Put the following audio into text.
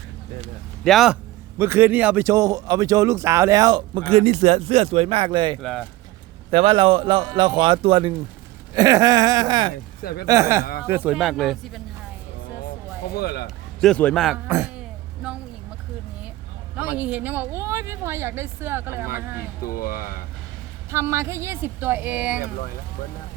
เดี๋ยวเมื่อคืนนี้เอาไปโชว์ลูกสาวแล้ว เมื่อคืนนี้เสื้อสวยมากเลย เหรอ แต่ว่าเราขอตัวหนึ่ง เสื้อเพชรพลอยเหรอ เสื้อสวยมากเลย สีเป็นไทยเสื้อสวย cover เหรอ เสื้อสวยมาก ให้น้องหญิงเมื่อคืนนี้ น้องหญิงเห็นเนี่ยบอกโอ้ยพี่พลอยอยากได้เสื้อก็เลยเอามาให้ กี่ตัว ทำมาแค่20 ตัวเอง เรียบร้อยแล้วเบิ้ลแล้ว